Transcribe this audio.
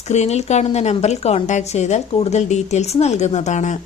സ്ക്രീനിൽ കാണുന്ന നമ്പറിൽ കോൺടാക്ട് ചെയ്താൽ കൂടുതൽ ഡീറ്റെയിൽസ് നൽകുന്നതാണ്.